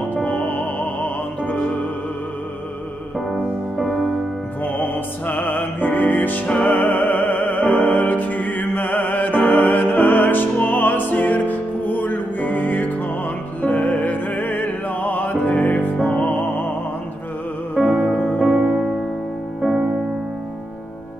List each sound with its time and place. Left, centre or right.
0.1 s music: left
4.7 s music: left
17.8 s music: centre
18.4 s music: centre